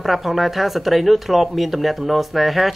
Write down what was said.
ប្រាប់ផងដែរថា ស្ត្រីនោះធ្លាប់មានទំនាក់ទំនងស្នេហា។